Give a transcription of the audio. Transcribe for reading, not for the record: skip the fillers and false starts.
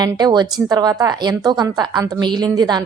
అంటే వచ్చిన తర్వాత ఎంతో కొంత అంత మిగిలింది. దాంట్లో.